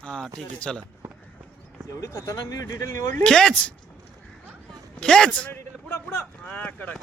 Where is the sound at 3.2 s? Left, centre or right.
Centre.